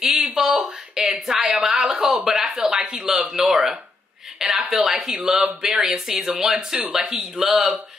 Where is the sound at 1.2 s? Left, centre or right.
Centre.